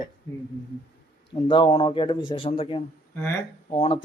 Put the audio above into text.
എന്താ ഓണമൊക്കെ ആയിട്ട് വിശേഷം എന്തൊക്കെയാണ്? ഓണത്തിന്?